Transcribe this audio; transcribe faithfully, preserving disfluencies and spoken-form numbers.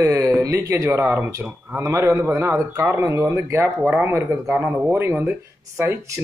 Leakage வர ஆரம்பிச்சிடும். அந்த மாதிரி வந்து பார்த்திங்கன்னா அதுக்கு காரணம் இங்கே வந்து கேப் வராமல் இருக்கிறதுக்கு காரணம் அந்த ஓரிங் வந்து சைஸ்.